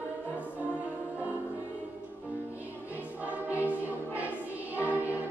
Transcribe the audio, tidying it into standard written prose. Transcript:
If this world makes you crazy and you